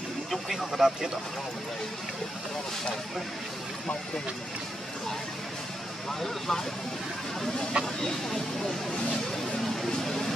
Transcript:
យប់នេះកដាទៀត។